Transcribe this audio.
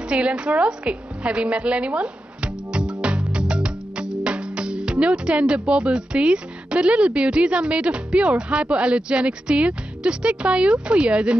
Steel and Swarovski. Heavy metal, anyone? No tender baubles these. The little beauties are made of pure hypoallergenic steel to stick by you for years and